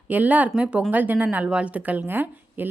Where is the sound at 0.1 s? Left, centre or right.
Right.